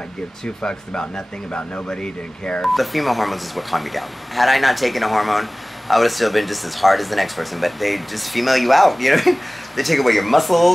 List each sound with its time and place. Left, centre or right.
0.7 s speech: centre
2.6 s speech: centre